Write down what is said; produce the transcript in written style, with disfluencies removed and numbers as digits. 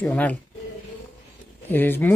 Es muy